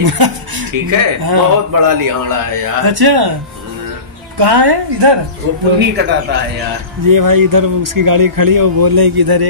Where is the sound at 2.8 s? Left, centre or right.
Right.